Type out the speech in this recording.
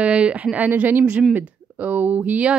أنا جاني مجمد وهي.